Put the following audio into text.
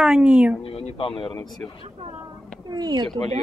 Они? Они там, наверное, все. Нету, да?